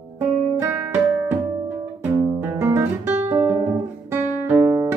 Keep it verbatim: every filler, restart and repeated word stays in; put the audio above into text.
(no speech)